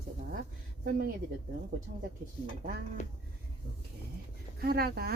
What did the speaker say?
제가 설명해 드렸던 그 청자켓입니다. 이렇게 카라가.